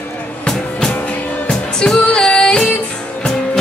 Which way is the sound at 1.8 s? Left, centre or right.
Centre.